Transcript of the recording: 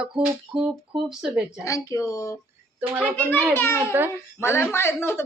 खूप खूप खूप शुभेच्छा. Thank you. तुम्हाला पण माहित नव्हतं. मला माहित नव्हतं.